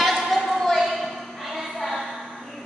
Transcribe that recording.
That was a good boy. I messed up.